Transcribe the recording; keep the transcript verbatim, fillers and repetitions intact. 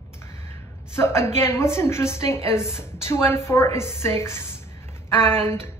So again, what's interesting is two and four is six, and